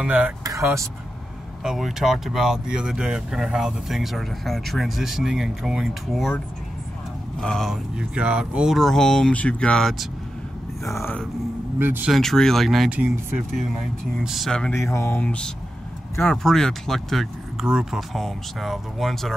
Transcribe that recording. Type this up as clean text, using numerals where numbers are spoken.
On that cusp of what we talked about the other day of kind of how the things are kind of transitioning and going toward. You've got older homes, you've got mid-century, like 1950 to 1970 homes. Got a pretty eclectic group of homes now. The ones that